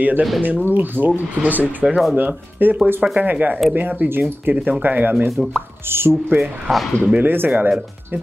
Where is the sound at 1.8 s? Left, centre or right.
Centre.